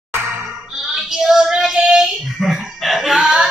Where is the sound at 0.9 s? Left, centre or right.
Centre.